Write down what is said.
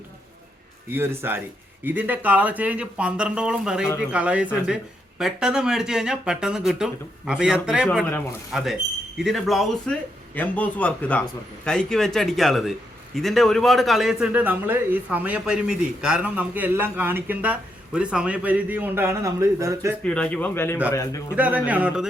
ഈ ഒരു സാരി. ഇതിന്റെ കളർ ചേഞ്ച് 12ഓളം വെറൈറ്റി കളേഴ്സ് ഉണ്ട്. പെട്ടെന്ന് മേടിച്ചു കഴിഞ്ഞാൽ പെട്ടെന്ന് കിട്ടും. അപ്പൊ എത്രയും വരാൻ പോണത്. അതെ, ഇതിന്റെ blouse emboss work ഇതാ കൈക്ക് വെച്ച് അടിക്കാനുള്ളത്. ഇതിന്റെ ഒരുപാട് കളേഴ്സ് ഉണ്ട്. നമ്മൾ ഈ സമയപരിമിതി കാരണം നമുക്ക് എല്ലാം കാണിക്കേണ്ട ഒരു സമയപരിധി കൊണ്ടാണ് നമ്മൾ ഇതൊക്കെ സ്പീഡാക്കി പോകാം. വിലയും പറയാം അതിന്റെ കൂടെ. ഇത് തന്നെയാണ് കേട്ടോ.